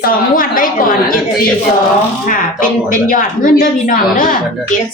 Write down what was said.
ต่องวดไว้ก่อน 742 ค่ะ เป็นยอดเงินเด้อพี่น้องเด้อ